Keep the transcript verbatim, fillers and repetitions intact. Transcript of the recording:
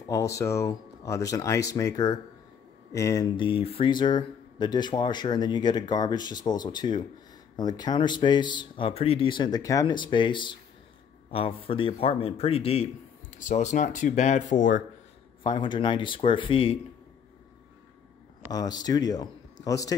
Also, uh, there's an ice maker in the freezer, the dishwasher, and then you get a garbage disposal too. Now the counter space, uh, pretty decent. The cabinet space, uh, for the apartment, pretty deep. So it's not too bad for five hundred ninety square feet, uh, studio. Now let's take